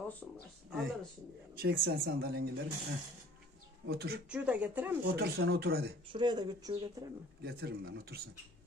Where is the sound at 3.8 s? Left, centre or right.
Right.